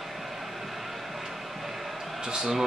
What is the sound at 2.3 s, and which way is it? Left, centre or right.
Speech, right.